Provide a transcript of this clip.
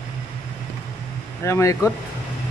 Ayo mau ikut?